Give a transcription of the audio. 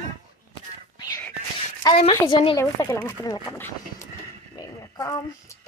Además, a Johnny le gusta que la muestre en la cámara. Ven acá.